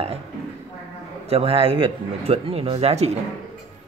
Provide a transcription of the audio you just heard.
Châm hai cái huyệt mà chuẩn thì nó giá trị đấy.